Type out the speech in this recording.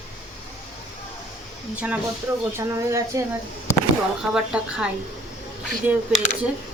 বিছানাপত্র গোছানো হয়ে গেছে, এবার জলখাবারটা খাই, খিদে পেয়েছে।